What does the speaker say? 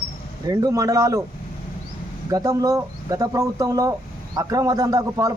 రెండు మండలాలు గత ప్రభుత్వంలో అక్రమ దందాకు.